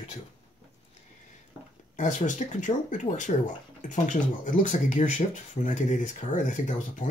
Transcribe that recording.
Too. As for stick control, it works very well. It functions well. It looks like a gear shift from a 1980s car, and I think that was the point.